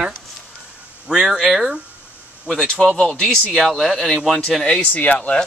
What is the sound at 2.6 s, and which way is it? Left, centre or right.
Speech, centre.